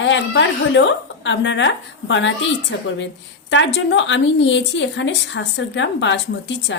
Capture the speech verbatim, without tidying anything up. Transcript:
একবার হলেও আপনারা বানাতে ইচ্ছা করবেন। তার জন্য আমি নিয়েছি এখানে সাতশো গ্রাম বাসমতি চাল।